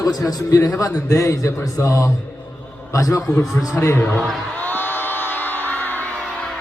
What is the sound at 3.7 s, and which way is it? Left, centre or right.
Speech, left.